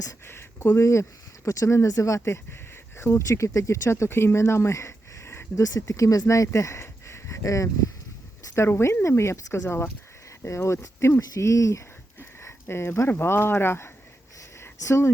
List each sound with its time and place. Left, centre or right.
0.3 s speech: left
5.6 s speech: left